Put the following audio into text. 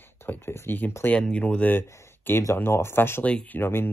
2023. You can play in, you know, the games that are not officially, you know what I mean,